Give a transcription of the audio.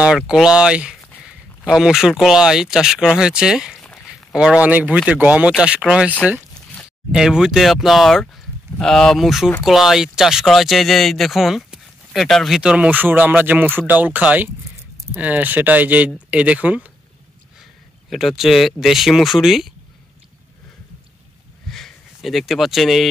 আর কলাই, মুসুর কলাই চাষ করা হয়েছে। আবার অনেক ভুঁইতে গমও চাষ করা হয়েছে। এই ভুঁইতে আপনার মুসুর কলাই চাষ করা হয়েছে। এই যে দেখুন, এটার ভিতর মুসুর, আমরা যে মুসুর ডাউল খাই সেটা এই যে এই দেখুন, এটা হচ্ছে দেশি মুসুরি। এই দেখতে পাচ্ছেন। এই।